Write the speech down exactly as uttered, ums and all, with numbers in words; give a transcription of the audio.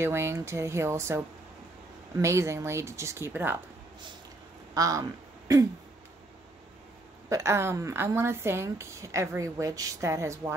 Doing to heal so amazingly, to just keep it up. Um, but um, I want to thank every witch that has watched.